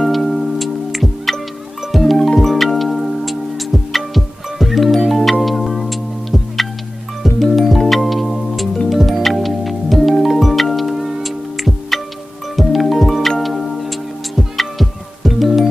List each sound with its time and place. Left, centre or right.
0.0 s music: centre